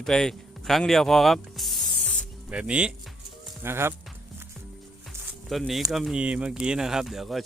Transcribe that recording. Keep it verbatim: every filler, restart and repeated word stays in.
ไปครั้งเดียวพอครับ แบบนี้ นะครับ ต้นนี้ก็มีเมื่อกี้นะครับ เดี๋ยวก็